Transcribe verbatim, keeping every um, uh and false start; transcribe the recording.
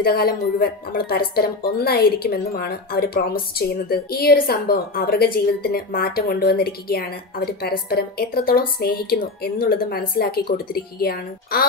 ജീവിതകാലം മുഴുവൻ നമ്മൾ പരസ്പരം ഒന്നായിരിക്കുമെന്നുമാണ് അവർ പ്രോമിസ് ചെയ്യുന്നത്. ഈ ഒരു സംഭവം അവരുടെ ജീവിതത്തിന് മാറ്റം കൊണ്ടുവന്നിരിക്കുകയാണ്. അവർ പരസ്പരം എത്രത്തോളം സ്നേഹിക്കുന്നു എന്നുള്ളത് മനസ്സിലാക്കി കൊടുത്തിരിക്കുകയാണ്. ആ.